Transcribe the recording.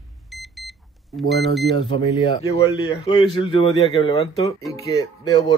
Buenos días, familia. Llegó el día. Hoy es el último día que me levanto y que veo.